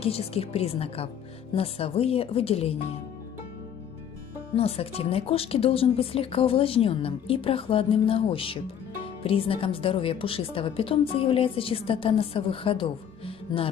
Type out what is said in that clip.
Аллергических признаков – носовые выделения. Нос активной кошки должен быть слегка увлажненным и прохладным на ощупь. Признаком здоровья пушистого питомца является чистота носовых ходов.